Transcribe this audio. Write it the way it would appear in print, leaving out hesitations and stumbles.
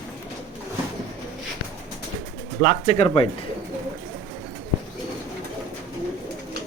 Black checker pied.